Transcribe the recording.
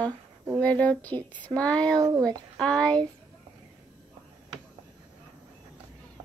Little cute smile with eyes.